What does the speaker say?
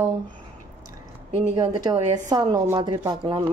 இன்றைக்கி வந்துட்டு ஒரு S R no மாதிரி பார்க்கலாம்.